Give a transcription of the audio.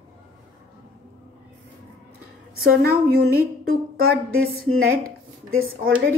So now you need to cut this net. This already